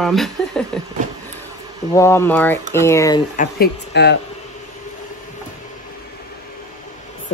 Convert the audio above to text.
Walmart, and I picked up some